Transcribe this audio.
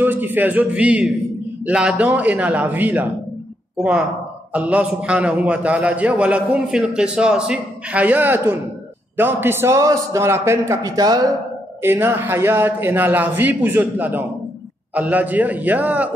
Ki fer zot viv, ladan ena lavi la. Kouma Allah subhanahu wa ta'ala dir, "Walakum fil qisasi hayatun." Dan qisas, dan lapenn kapital, ena hayat, ena lavi pou zot ladan. Allah dir, "Ya